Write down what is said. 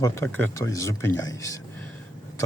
Так то і зупиняєшся.